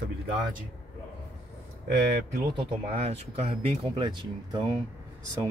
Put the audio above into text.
Estabilidade, piloto automático, o carro é bem completinho. Então são